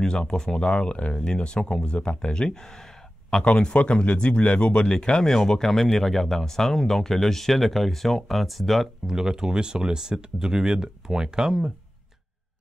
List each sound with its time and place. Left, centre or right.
0.0 s speech: left
3.4 s speech: left; by 8.8 s centre
9.0 s speech: centre